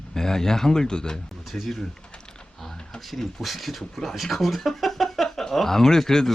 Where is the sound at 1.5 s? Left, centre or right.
Centre.